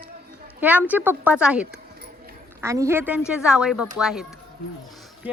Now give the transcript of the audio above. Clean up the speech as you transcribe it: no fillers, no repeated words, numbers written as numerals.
हे आमचे पप्पाच आहेत आणि हे त्यांचे जावई बापू आहेत.